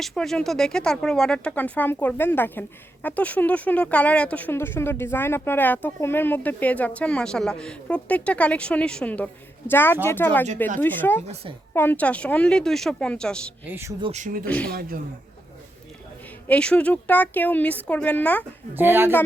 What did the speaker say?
শেষ পর্যন্ত দেখে তারপরে অর্ডারটা কনফার্ম করবেন। দেখেন এত সুন্দর সুন্দর কালার, এত সুন্দর সুন্দর ডিজাইন আপনারা এত কমের মধ্যে পেয়ে যাচ্ছেন মাশাআল্লাহ। প্রত্যেকটা কালেকশনই সুন্দর, যার যেটা লাগবে। 250, অনলি 250। এই সুযোগ সীমিত সময়ের জন্য, এই সুযোগটা কেউ মিস করবেন না। কম দামে।